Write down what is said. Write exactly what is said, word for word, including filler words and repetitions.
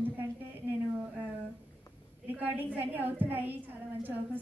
ఎందుకంటే నేను రికార్డింగ్స్ అన్నీ అవుతున్నాయి, చాలా మంచి ఆఫర్స్.